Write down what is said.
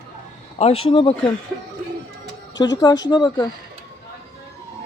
Ay şuna bakın. Çocuklar şuna bakın.